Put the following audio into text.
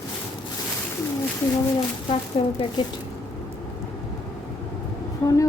কীভাবে কাটতে হবে প্যাকেট। ফোনে।